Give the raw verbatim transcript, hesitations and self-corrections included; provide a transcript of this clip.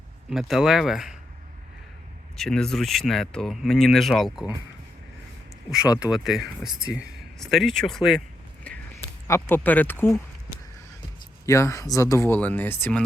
Металеве чи незручне, то мені не жалко ушатувати ось ці старі чохли. А попередку я задоволений ось цими.